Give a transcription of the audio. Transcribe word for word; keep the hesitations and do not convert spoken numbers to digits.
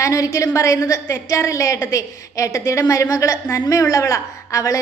ഞാൻ ഒരിക്കലും പറയുന്നത് തെറ്റാറില്ല ഏട്ടത്തി. ഏട്ടത്തിയുടെ മരുമകള് നന്മയുള്ളവളാ. അവള്.